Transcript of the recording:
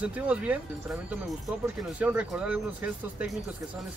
Sentimos bien, el entrenamiento me gustó porque nos hicieron recordar algunos gestos técnicos que son